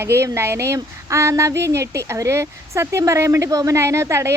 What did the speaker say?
നയനയും നവ്യയും ഞെട്ടി. അവർ സത്യം പറയാൻ വേണ്ടി പോകുമ്പോൾ നയന തടയ.